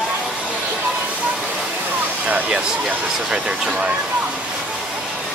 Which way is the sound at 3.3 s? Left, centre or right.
Centre.